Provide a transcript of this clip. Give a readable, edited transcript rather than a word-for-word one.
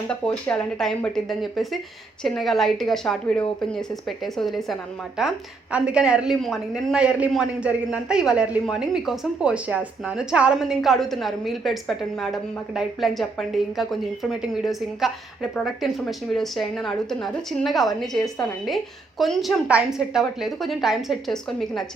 అంతా పోస్ట్ చేయాలంటే టైం పట్టిద్దని చెప్పేసి చిన్నగా లైట్గా short video open చేసేసి పెట్టేసి వదిలేసాను అనమాట. అందుకని ఎర్లీ మార్నింగ్, నిన్న ఎర్లీ మార్నింగ్ జరిగిందంతా ఇవాళ ఎర్లీ మార్నింగ్ మీకోసం పోస్ట్ చేస్తున్నాను. చాలామంది ఇంకా అడుగుతున్నారు, మీల్ ప్లేట్స్ పెట్టండి మేడం, మాకు డైట్ ప్లాన్ చెప్పండి, ఇంకా కొంచెం ఇన్ఫర్మేటివ్ వీడియోస్, ఇంకా అంటే product information videos చేయండి అని అడుగుతున్నారు. చిన్నగా అవన్నీ చేస్తానండి. కొంచెం టైం సెట్ అవ్వట్లేదు, కొంచెం టైం సెట్ చేసుకొని మీకు నచ్చిన.